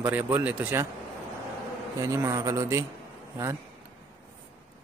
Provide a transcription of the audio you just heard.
Variable, ito siya. Yan yung mga kalodi. Yan.